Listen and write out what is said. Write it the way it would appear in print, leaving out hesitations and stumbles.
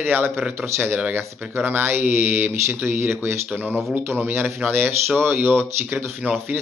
Ideale per retrocedere, ragazzi, perché oramai mi sento di dire questo, non ho voluto nominare fino adesso, io ci credo fino alla fine.